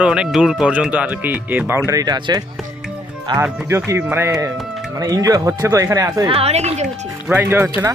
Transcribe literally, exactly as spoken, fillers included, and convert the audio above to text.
অনেক দূর পর্যন্ত আর কি এর বাউন্ডারিটা আছে। আর ভিডিও কি মানে মানে এনজয় হচ্ছে তো এখানে আসে? হ্যাঁ, অনেক এনজয় হচ্ছে। পুরো এনজয় হচ্ছে না?